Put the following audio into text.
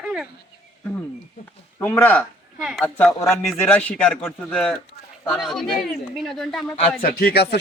তোমরা? হ্যাঁ। আচ্ছা, ওরা নিজেরাই স্বীকার করছে যে তারা আসবে। বিনোদনটা আমরা আচ্ছা ঠিক আছে।